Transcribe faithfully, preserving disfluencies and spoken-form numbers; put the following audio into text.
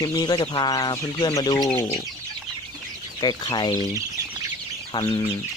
ลิปนี้ก็จะพาเพื่อนๆมาดู ไก่ไข่ พันธุ์